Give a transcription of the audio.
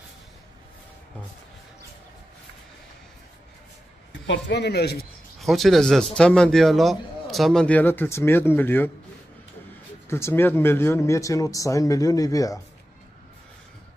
Appartement ما عجبتني. خوتي العزاز، الثمن ديالها 300 مليون، 300 مليون، 290 مليون يبيعها.